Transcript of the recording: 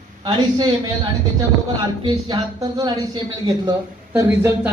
250 ml आणि त्याच्याबरोबर RPS 76 जर 250 ml घेतलं तर रिझल्ट.